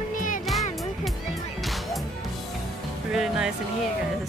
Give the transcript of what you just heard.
Near them because they might. Really nice in here, guys.